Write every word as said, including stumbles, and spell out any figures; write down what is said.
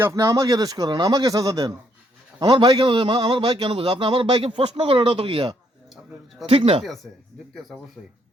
আপনি আমাকে অ্যারেস্ট করেন, আমাকে সাজা দেন। আমার ভাই কেন, আমার ভাই কেন বোঝে? আপনি আমার ভাইকে প্রশ্ন করাটা তো কিয়া ঠিক না? যুক্তি আছে, যুক্তি আছে অবশ্যই।